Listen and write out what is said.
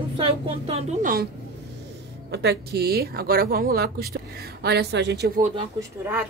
Não saiu contando, não. Bota aqui. Agora vamos lá costurar. Olha só, gente, eu vou dar uma costurada.